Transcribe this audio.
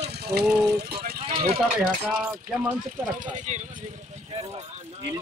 तो वोटर यहाँ का क्या मानसिकता रखता है?